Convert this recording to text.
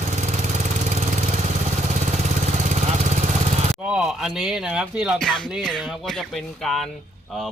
ครับ ก็อันนี้นะครับที่เราทำนี่นะครับก็จะเป็นการ